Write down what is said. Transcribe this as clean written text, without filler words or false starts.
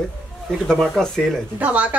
एक धमाका सेल है जी। धमाका।